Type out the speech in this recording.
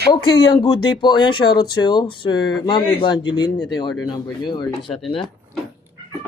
Okay, yan, good day po. Ayan, shoutout sa'yo, Sir Ma'am Evangeline. Ito yung order number nyo. Order sa atin na.